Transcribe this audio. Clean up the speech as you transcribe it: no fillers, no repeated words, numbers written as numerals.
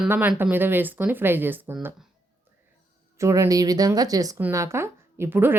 మంట మీద వేసుకొని ఫ్రై చేసుకుందాం. చూడండి, ఈ విధంగా చేసుకున్నాక ఇప్పుడు.